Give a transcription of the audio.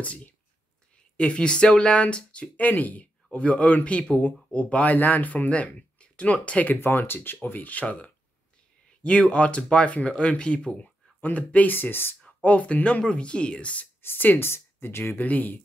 If you sell land to any of your own people or buy land from them, do not take advantage of each other. You are to buy from your own people on the basis of the number of years since the Jubilee.